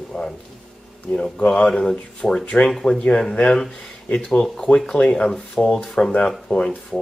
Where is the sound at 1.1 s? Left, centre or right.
Left.